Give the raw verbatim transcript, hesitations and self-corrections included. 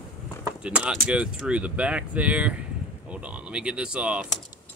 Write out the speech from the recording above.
Did not go through the back there. Hold on, let me get this off.